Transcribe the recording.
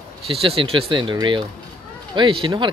She's just interested in the rail. Wait, she know how to.